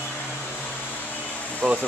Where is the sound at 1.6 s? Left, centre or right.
Right.